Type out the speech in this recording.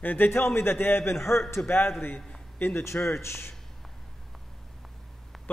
And they tell me that they have been hurt too badly in the church.